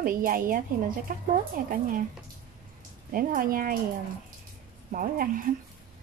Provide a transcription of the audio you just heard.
Bị dày thì mình sẽ cắt bớt nha cả nhà, để thôi nhai mỏi răng lắm.